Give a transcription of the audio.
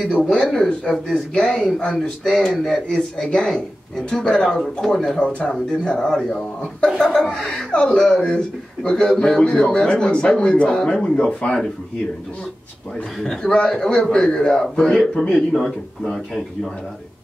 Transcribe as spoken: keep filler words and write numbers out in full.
The winners of this game understand that it's a game. And too bad I was recording that whole time and didn't have the audio on. I love this because, man, we done Maybe we can go. Maybe we, messed up so many maybe we can go. times. Maybe we can go find it from here and just splice it in. Right? We'll figure it out. But Premiere, Premiere, you know it can. No, it can't because you don't have audio.